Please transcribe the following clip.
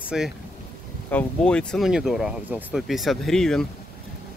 Ковбойцы, ну недорого взял, 150 гривен.